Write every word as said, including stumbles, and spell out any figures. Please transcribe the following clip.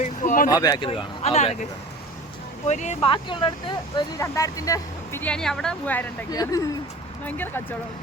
ആ ബാക്കിൽ കാണാം, ആ ബാക്കിൽ അതാണ് guys. ഒരു ബാക്കിയുള്ളിടത്ത് ഒരു രണ്ടായിരത്തിന്റെ ബിരിയാണി അവിടെ മൂവായിരം ഉണ്ടെങ്കിലാണ്. ഭയങ്കര കച്ചവടമാണ്.